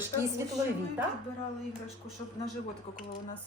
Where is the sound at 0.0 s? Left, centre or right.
Centre.